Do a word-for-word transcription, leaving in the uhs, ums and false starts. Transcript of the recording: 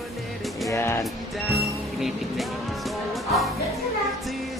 Ayan. Tinitignan yung